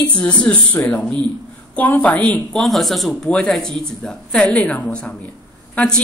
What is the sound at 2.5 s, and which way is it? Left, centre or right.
Speech, centre.